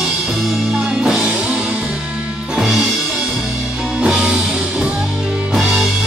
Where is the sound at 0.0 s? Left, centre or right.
Centre.